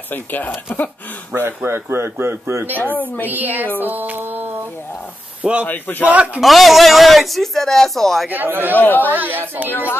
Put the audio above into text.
Thank God. Rack, rack, rack, rack, rack, rack. That would make The you. asshole. Yeah. Well, All right, you can put your fuck me. Oh, wait, wait, wait. She said asshole. I get No, no, the asshole. You're